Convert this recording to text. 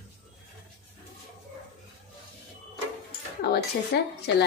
अब अच्छे से चला।